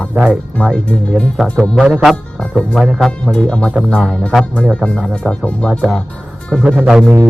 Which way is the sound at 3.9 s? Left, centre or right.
Centre.